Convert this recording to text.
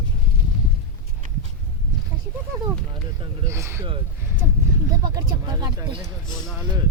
कशी काय चालू? माझं तंगडं दुखतं. इथं पकड, चप्पल काढते. बोला आलं.